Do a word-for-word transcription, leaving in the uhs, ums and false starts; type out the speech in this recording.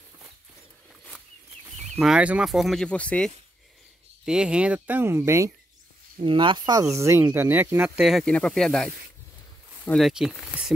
Mais uma forma de você ter renda também na fazenda, né? Aqui na terra, aqui na propriedade. Olha aqui, esse